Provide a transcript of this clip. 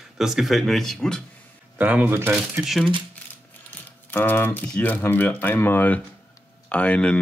Das gefällt mir richtig gut. Da haben wir unser kleines Tütchen. Hier haben wir einmal einen